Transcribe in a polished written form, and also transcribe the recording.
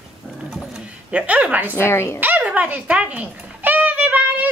Everybody's talking. There he is. Everybody's talking. Everybody's